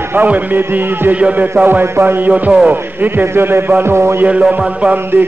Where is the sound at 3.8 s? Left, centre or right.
Right.